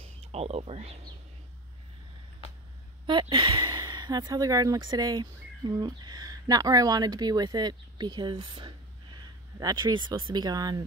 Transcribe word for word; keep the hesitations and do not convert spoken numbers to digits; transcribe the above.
all over. But that's how the garden looks today. Not where I wanted to be with it because that tree's supposed to be gone.